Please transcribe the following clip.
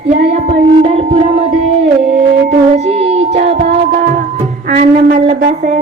या या पंढरपुरामध्ये तुळशीच्या बागा. आन मला बसाय.